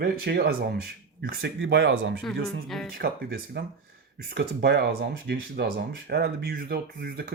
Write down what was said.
Ve şeyi azalmış. Yüksekliği bayağı azalmış. Biliyorsunuz bu iki katlıydı eskiden. Üst katı bayağı azalmış. Genişliği de azalmış. Herhalde bir %30, %40.